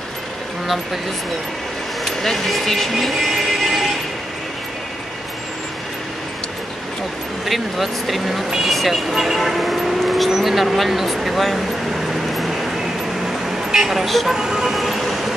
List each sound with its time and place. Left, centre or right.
2.0 s music: centre
7.4 s speech: centre
12.1 s vehicle: centre
13.8 s speech: centre
14.3 s speech: centre
14.8 s vehicle: centre